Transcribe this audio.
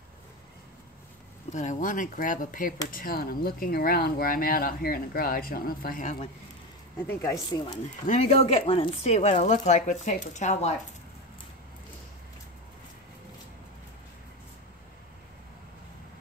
But I want to grab a paper towel, and I'm looking around where I'm at out here in the garage. I don't know if I have one. I think I see one. Let me go get one and see what it'll look like with paper towel wipe.